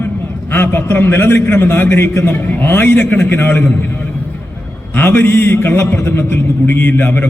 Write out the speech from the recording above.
ആ പത്രം നിലനിൽക്കണമെന്ന് ആഗ്രഹിക്കുന്ന ആയിരക്കണക്കിന് ആളുകൾ, അവർ ഈ കള്ളപ്രചരണത്തിൽ നിന്ന് കുടുങ്ങിയില്ല. അവരൊക്കെ.